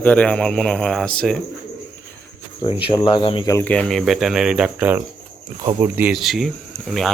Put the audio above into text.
আকারে আমার মনে হয় আছে। তো ইনশাল্লাহ আগামীকালকে আমি ভেটেরিনারি ডাক্তার খবর দিয়েছি, উনি।